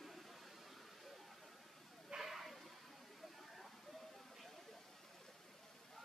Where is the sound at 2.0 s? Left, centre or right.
Centre.